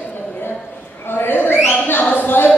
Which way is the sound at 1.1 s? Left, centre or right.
Left.